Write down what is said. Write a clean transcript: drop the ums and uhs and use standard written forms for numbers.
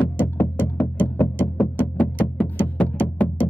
(no speech)